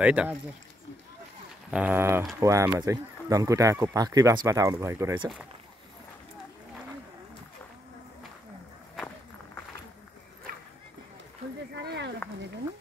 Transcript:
है त। उहाँमा चाहिँ धनकुटाको पाखरीबासबाट आउनुभएको रहेछ।